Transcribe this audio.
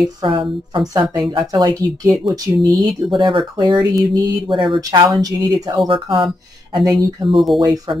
from something. I feel like you get what you need, whatever clarity you need, whatever challenge you needed to overcome, and then you can move away from